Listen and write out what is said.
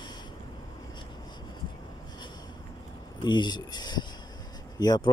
И я